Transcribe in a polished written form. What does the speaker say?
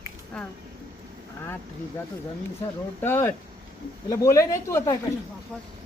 હા. 8 વીઘા તો જમીન છે, રોડ ટચ. એટલે બોલે નહીં તું અત્યારે કશું.